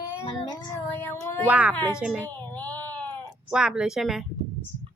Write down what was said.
มันไม่ วาบเลยใช่ไหม วาบเลยใช่ไหม